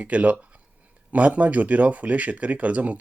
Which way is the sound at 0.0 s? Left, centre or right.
Right.